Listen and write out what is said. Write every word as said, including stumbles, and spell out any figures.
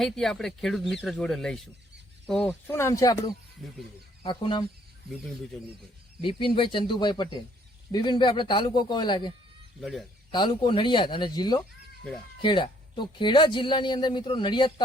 માહિતી આપણે ખેડૂત મિત્ર જોડે લઈશું. તો શું નામ છે આપણું? બિપિનભાઈ. આખું નામ? બિપિનભાઈ ચંદુભાઈ. બિપિનભાઈ ચંદુભાઈ પટેલ. બિપિનભાઈ, આપણે તાલુકો કયો લાગે? નડિયાદ. તાલુકો નડિયાદ અને જિલ્લો? ખેડા. ખેડા. તો ખેડા જિલ્લાની અંદર મિત્રો નડિયાદ.